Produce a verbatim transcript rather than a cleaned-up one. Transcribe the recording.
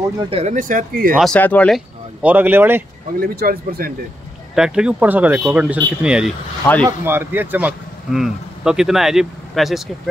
Original tyre है, नहीं सैत की है। हाँ सैत वाले। और अगले वाले? अगले भी चालीस परसेंट है। ट्रैक्टर के ऊपर से देखो कंडीशन कितनी है जी। हाँ जी, चमक मार दिया चमक। हम्म तो कितना है जी पैसे इसके?